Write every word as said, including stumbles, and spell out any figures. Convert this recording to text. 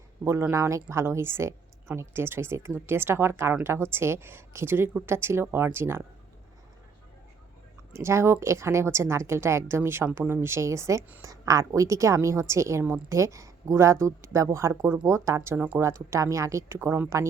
বললো না অনেক ভালো হয়েছে, অনেক টেস্ট হয়েছে। কিন্তু টেস্টটা হওয়ার কারণটা হচ্ছে খেজুরের গুড়টা ছিল অরিজিনাল। যাই হোক, এখানে হচ্ছে নারকেলটা একদমই সম্পূর্ণ মিশে গেছে। আর ওইদিকে আমি হচ্ছে এর মধ্যে গুঁড়া দুধ ব্যবহার করব, তার জন্য গুঁড়া দুধটা আমি আগে একটু গরম পানি।